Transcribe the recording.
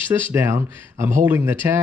This down, I'm holding the tag.